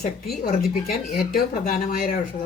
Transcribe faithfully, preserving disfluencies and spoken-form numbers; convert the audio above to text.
ശക്തി വർദ്ധിപ്പിക്കാൻ ഏറ്റവും പ്രധാനമായ ഒരു ഔഷധം.